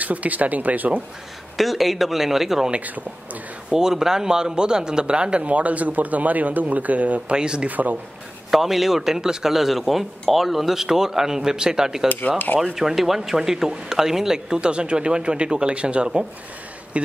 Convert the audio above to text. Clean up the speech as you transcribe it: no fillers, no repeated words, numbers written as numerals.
650 starting price வரும். டில் 899 வரைக்கும் round நெக்ஸ் இருக்கும். ஒவ்வொரு பிராண்ட் மாறும்போது அந்தந்த பிராண்ட் அண்ட் மாடல்ஸுக்கு பொறுத்த மாதிரி வந்து உங்களுக்கு ப்ரைஸ் டிஃபர் ஆகும். டாமிலே ஒரு 10+ கலர்ஸ் இருக்கும். ஆல் வந்து store and website articles தான். All 21, 22, I mean like 2021, 22 கலெக்ஷன்ஸாக இருக்கும். இது.